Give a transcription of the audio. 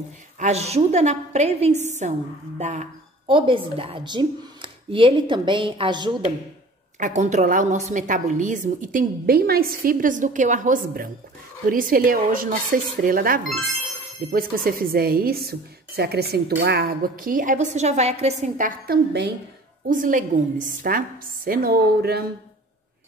Ajuda na prevenção da obesidade e ele também ajuda a controlar o nosso metabolismo e tem bem mais fibras do que o arroz branco. Por isso ele é hoje nossa estrela da vez. Depois que você fizer isso, você acrescentou a água aqui, aí você já vai acrescentar também os legumes, tá? Cenoura,